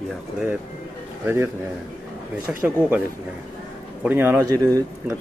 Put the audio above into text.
いや、これ、あれですね。めちゃくちゃ豪華ですね。これにあら汁が。